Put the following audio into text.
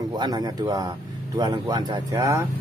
Lengkuan hanya dua lengkuan saja.